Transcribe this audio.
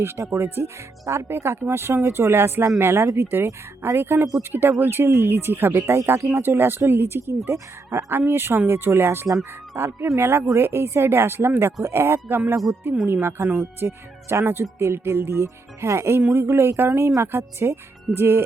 চেষ্টা করেছি। তারপরে কাকিমার সঙ্গে চলে আসলাম মেলার ভিতরে। আর এখানে পুচকিটা বলছিল লিচি খাবে, তাই কাকিমা চলে আসলো লিচি কিনতে, আর আমিও সঙ্গে চলে আসলাম। তারপরে মেলা ঘুরে এই সাইডে আসলাম, দেখো এক গামলা ভর্তি মুড়ি মাখানো হচ্ছে চানাচুর তেল টেল দিয়ে। হ্যাঁ, এই মুড়িগুলো এই কারণেই মাখাচ্ছে যে।